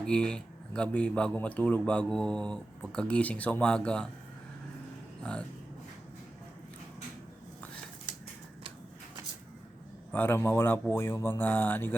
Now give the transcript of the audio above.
Gabi bago matulog, bago pagkagising sa umaga. At para mawala po yung mga.